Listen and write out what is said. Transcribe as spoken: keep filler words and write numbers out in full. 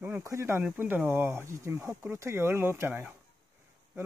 이거는 크지도 않을 뿐더러 지금 흙 그루터기가 얼마 없잖아요.